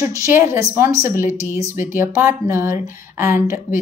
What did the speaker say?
Should share responsibilities with your partner and with